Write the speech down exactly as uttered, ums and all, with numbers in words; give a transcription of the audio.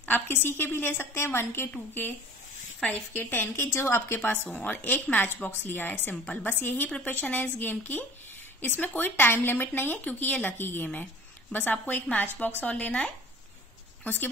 आप किसी के भी ले सकते हैं, वन के, टू के, फाइव के, टेन के, जो आपके पास हो। और एक मैच बॉक्स लिया है सिंपल। बस यही प्रिपरेशन है इस गेम की। इसमें कोई टाइम लिमिट नहीं है क्योंकि ये लकी गेम है। बस आपको एक मैच बॉक्स और लेना है। उसके।